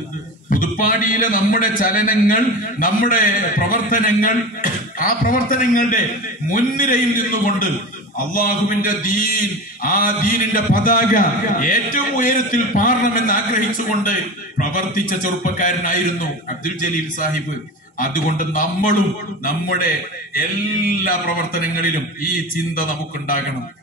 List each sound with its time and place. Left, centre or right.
0.5 s a man's voice: left
21.0 s a man's voice: left